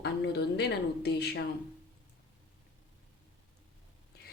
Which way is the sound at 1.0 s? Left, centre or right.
Left.